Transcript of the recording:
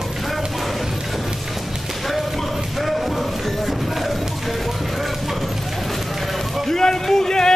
You gotta move your